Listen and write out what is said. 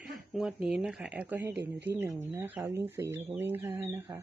งวดนี้นะคะแอดก็ให้เด่นอยู่ที่1นะคะ วิ่ง4แล้วก็วิ่ง5นะคะ